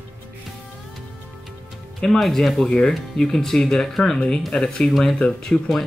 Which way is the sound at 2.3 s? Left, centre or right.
Centre.